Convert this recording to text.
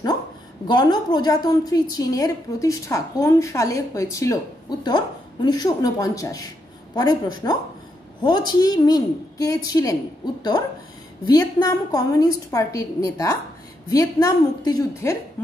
গণপ্রজাতন্ত্রী চীনের প্রতিষ্ঠা কোন সালে হয়েছিল? উত্তর 1949। পরের প্রশ্ন, হো চি মিন কে ছিলেন? উত্তর ভিয়েতনাম কমিউনিস্ট পার্টির নেতা, ভিয়েতনাম মুক্তিযুদ্ধের।